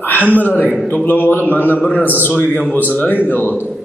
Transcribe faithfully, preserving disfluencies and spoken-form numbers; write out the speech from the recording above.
Hammalaring to'planib olib mendan bir narsa so'raydigan bo'lsalaring, deydi Alloh taolo.